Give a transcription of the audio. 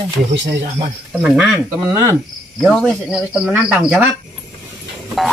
Ya wis, wis aman. Temenan. Temenan. Ya wis, nek wis temenan tanggung jawab.